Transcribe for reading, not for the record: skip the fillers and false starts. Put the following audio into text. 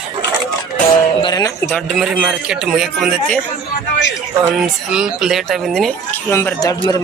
ಬರೋಣ, ದೊಡ್ಡ ಮರಿ ಮಾರ್ಕೆಟ್ ಮುಗಿಯಕ್ಕೆ ಬಂದೈತಿ. ಒಂದು ಸ್ವಲ್ಪ ಲೇಟಾಗಿ ಬಂದೀನಿ. ಕೇಳಂಬರಿ ದೊಡ್ಡ ಮರಿ.